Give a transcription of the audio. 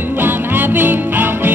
I'm happy.